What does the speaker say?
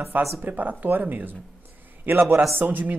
Na fase preparatória mesmo. Elaboração de